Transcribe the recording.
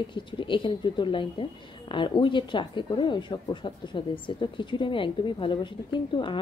খিচুড়ি, এখানে জুতোর লাইনটা, আর ওই যে ট্রাকে করে ওই সব প্রসাদ তোসাদ এসেছে। তো খিচুড়ি আমি একদমই ভালোবাসি না, কিন্তু।